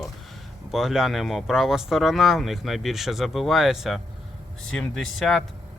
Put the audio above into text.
Поглянемо, права сторона, в них найбільше забивається. 70.